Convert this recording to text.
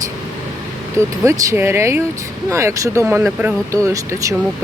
Тут вечеряють. Ну, а якщо вдома не приготуєш, то чому б